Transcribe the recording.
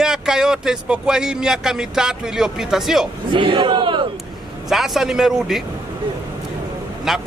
Miaka yote isipokuwa hii miaka 3 iliyopita, sio? Sasa nimerudi na.